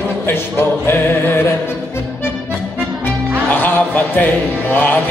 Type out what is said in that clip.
אש בוערת, אהבתנו.